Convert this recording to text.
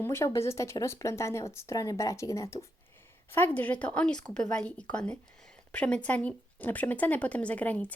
Musiałby zostać rozplątany od strony braci Gnatów. Fakt, że to oni skupywali ikony, przemycane potem za granicę.